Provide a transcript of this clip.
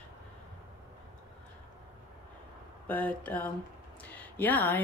But yeah, I